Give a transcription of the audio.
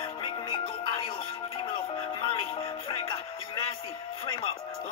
Make me go adios. Dímelo, mami, freca, you nasty, flame up.